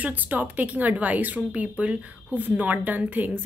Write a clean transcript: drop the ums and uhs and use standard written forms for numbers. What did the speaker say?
Should stop taking advice from people who've not done things.